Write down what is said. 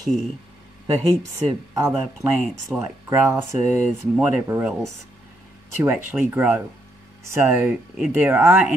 Here for heaps of other plants like grasses and whatever else to actually grow. So if there are